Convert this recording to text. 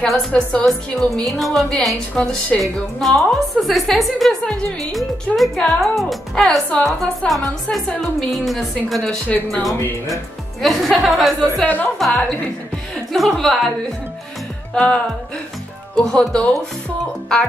Aquelas pessoas que iluminam o ambiente quando chegam. Nossa, vocês têm essa impressão de mim? Que legal! É, eu sou alta astral, mas não sei se eu ilumino assim quando eu chego, não. Ilumina. Mas você não vale. Não vale. Ah, o Rodolfo.